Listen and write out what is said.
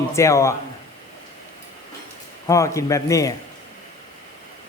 แจ่วอะ ห่อกินแบบนี้